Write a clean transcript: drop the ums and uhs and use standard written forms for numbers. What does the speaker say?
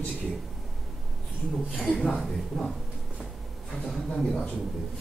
솔직히 수준 높은 안 되겠구나. 살짝 한 단계 낮춰볼게.